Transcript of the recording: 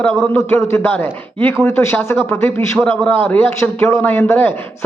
ಅವರನ್ನು ಕೇಳುತ್ತಿದ್ದಾರೆ. ಈ ಕುರಿತು ಶಾಸಕ ಪ್ರದೀಪ್ ಈಶ್ವರ್ ಅವರ ರಿಯಾಕ್ಷನ್ ಕೇಳೋಣ ಎಂದರೆ.